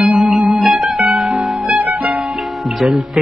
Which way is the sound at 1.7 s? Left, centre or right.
Right.